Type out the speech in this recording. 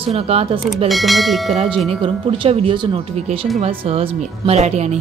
नका. तसंच बेल आयकॉनवर क्लिक करा, जेणेकरून पुढच्या व्हिडिओचं नोटिफिकेशन तुम्हाला सहज मिळेल. मराठी आणि